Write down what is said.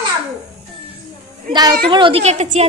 দাঁড়াও, তোমার ওদিকে একটা চেয়ার।